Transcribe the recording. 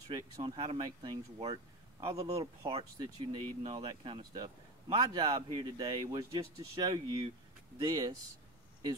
Tricks on how to make things work, all the little parts that you need and all that kind of stuff. My job here today was just to show you this is